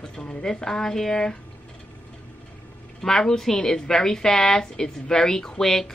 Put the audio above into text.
Put some of this eye here. My routine is very fast. It's very quick.